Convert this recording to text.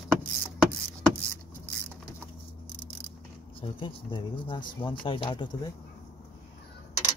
Okay, there we go, that's one side out of the way.